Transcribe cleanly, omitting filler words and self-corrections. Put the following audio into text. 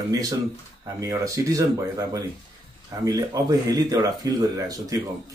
Nation, हामी एउटा citizen भए तापनि हामीले अवहेलित एउटा फिल गरिरहेको छौँ। त्यो।